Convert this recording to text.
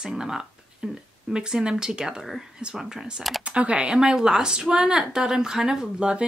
Mixing them up and mixing them together is what I'm trying to say. Okay, and my last one that I'm kind of loving.